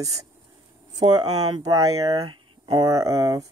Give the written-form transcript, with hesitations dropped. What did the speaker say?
For Briar or